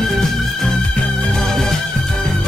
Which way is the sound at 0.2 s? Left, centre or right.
Centre.